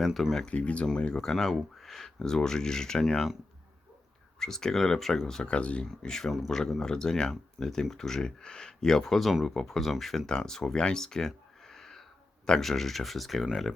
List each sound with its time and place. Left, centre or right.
0.0 s speech: centre
0.5 s speech: left
0.9 s speech: centre
1.2 s speech: centre
4.4 s speech: centre
5.5 s speech: left
5.8 s speech: centre
10.2 s speech: centre